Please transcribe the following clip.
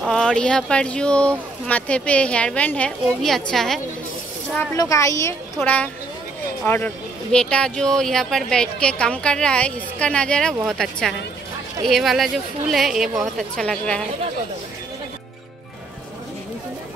और यहाँ पर जो माथे पे हेयर बैंड है वो भी अच्छा है। तो आप लोग आइए थोड़ा। और बेटा जो यहाँ पर बैठ के काम कर रहा है इसका नज़ारा बहुत अच्छा है। ये वाला जो फूल है ये बहुत अच्छा लग रहा है।